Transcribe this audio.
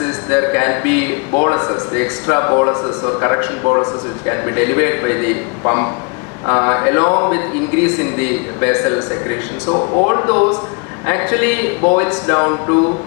There can be boluses, the extra boluses or correction boluses which can be delivered by the pump along with increase in the basal secretion. So all those actually boils down to